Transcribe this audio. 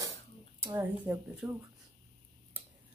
Well, he said the truth.